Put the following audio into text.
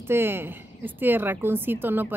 Este raconcito no